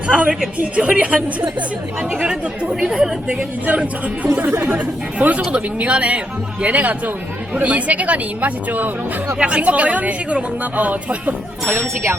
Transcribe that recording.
아, 왜 이렇게 비주얼이 안 좋지? 아니, 그래도 도리나는 되게 비주얼은 좋아. 본수보도 밍밍하네. 얘네가 좀 이 세계관이 입맛이 좀 약간 싱겁게 먹네. 저염식으로 먹나 봐. 어, 저염식이야.